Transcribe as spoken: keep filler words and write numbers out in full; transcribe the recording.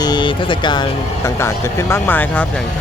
มีเทศกาลต่างๆ เกิดขึ้นมากมายครับอย่าง